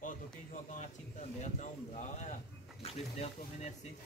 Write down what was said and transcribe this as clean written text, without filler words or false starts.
Ó, tô querendo jogar uma tinta nela, dar um grau, o preço dela tô vendo é 100.